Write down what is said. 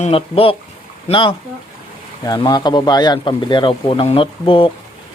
Notebook. No? Yan mga kababayan, pambili raw po ng notebook.